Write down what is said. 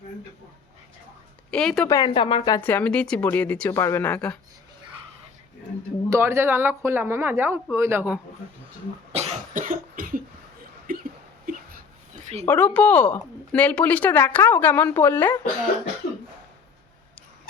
এই তো প্যান্ট আমার কাছে, আমি দিচ্ছি, পরিয়ে দিচ্ছি, ও পারবে না একা। দরজা জানলা খোলা মামা, যাও ওই দেখো। ও রূপো, নেল পলিশটা দেখাও কেমন পরলে।